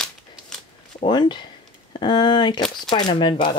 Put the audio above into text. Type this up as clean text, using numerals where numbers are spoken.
Und ich glaube, Spider-Man war